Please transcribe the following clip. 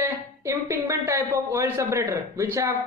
Impingement type of oil separator which have